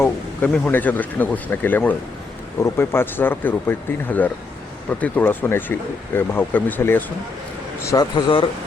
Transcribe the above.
कमी होण्याच्या दृष्टीनं घोषणा केल्यामुळं रुपये 5,000 ते रुपये 3,000 प्रति तोळा सोन्याची भाव कमी झाले असून 7,000.